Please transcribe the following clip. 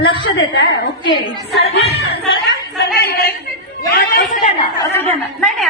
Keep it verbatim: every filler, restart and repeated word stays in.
लक्ष देत आहे, ओके. सरका, सरका, सरका इकडे. असू द्या ना, असू द्या ना. नाही नाही.